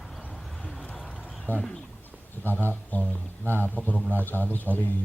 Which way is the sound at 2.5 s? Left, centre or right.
Left.